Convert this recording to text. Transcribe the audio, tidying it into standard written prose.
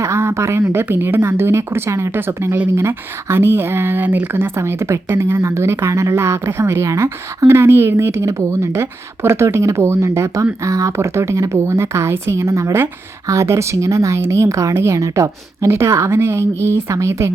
പറയുന്നുണ്ട്. പിന്നീട് നന്ദുവിനെ കുറിച്ചാണ് കേട്ടോ സ്വപ്നങ്ങളിൽ ഇങ്ങനെ അനി നിൽക്കുന്ന സമയത്ത് പെട്ടെന്ന് ഇങ്ങനെ നന്ദുവിനെ കാണാനുള്ള ആഗ്രഹം വരികയാണ്. അങ്ങനെ അനി എഴുന്നേറ്റ് ഇങ്ങനെ പോകുന്നുണ്ട്, പുറത്തോട്ടിങ്ങനെ പോകുന്നുണ്ട്. അപ്പം ആ പുറത്തോട്ടിങ്ങനെ പോകുന്ന കാഴ്ച ഇങ്ങനെ നമ്മുടെ ആദർശ് ഇങ്ങനെ നയനയും കാണുകയാണ് കേട്ടോ. എന്നിട്ട് അവന് ഈ സമയത്ത്.